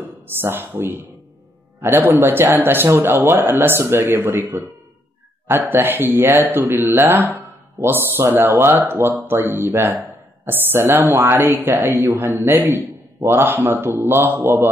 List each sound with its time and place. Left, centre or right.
0.3 s speech: right
5.5 s speech: right